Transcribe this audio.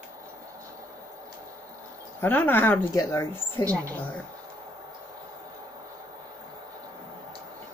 I don't know how to get those things though.